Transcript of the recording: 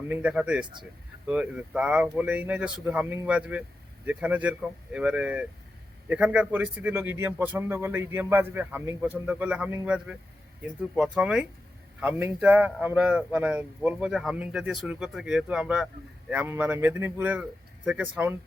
Humming দেখাতে এসছে। তো তা বলে এই নয় যে শুধু হামিং বাজবে, যেখানে যেরকম। এবারে এখানকার পরিস্থিতি, লোক ইডিএম পছন্দ করলে ইডিএম বাজবে, হামিং পছন্দ করলে হামিং বাজবে। কিন্তু প্রথমেই হামিংটা আমরা মানে বলবো যে হামিংটা দিয়ে শুরু করতে, যেহেতু আমরা মানে মেদিনীপুরের থেকে সাউন্ড।